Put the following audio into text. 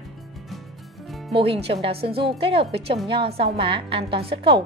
Mô hình trồng đào Sơn Du kết hợp với trồng nho, rau má an toàn xuất khẩu.